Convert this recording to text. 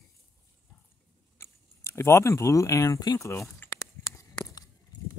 They've all been blue and pink, though.